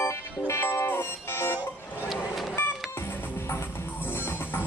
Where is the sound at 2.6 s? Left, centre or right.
Left.